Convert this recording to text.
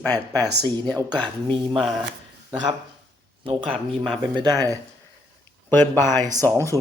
884 เนี่ยโอกาสมีมานะครับ โอกาสมีมาเป็นไปได้ เปิดบ่าย